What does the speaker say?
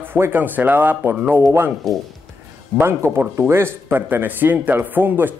Fue cancelada por Novo Banco, banco portugués perteneciente al Fondo.